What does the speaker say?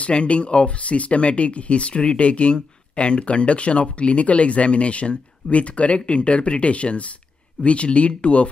Understanding of systematic history taking and conduction of clinical examination with correct interpretations, which lead to a